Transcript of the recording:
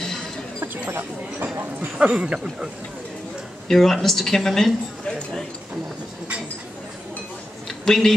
You all right, Mr. Cameraman? We need.